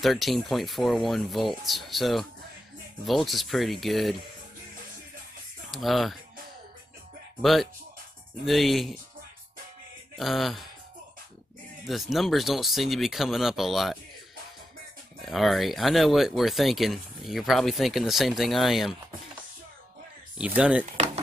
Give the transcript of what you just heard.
13.41 volts. So volts is pretty good. But the numbers don't seem to be coming up a lot. Alright, I know what we're thinking. You're probably thinking the same thing I am. You've done it.